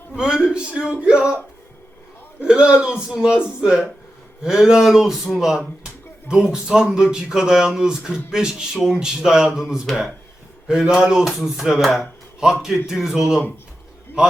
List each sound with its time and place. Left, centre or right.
0.2 s speech: centre
2.4 s speech: centre